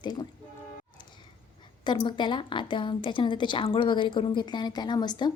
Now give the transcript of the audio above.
तर मग त्याला आता त्याच्यानंतर त्याची आंघोळ वगैरे करून घेतली आणि त्याला मस्त.